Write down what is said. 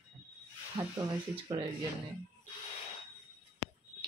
হাত পা ম্যাসেজ করার জন্যে।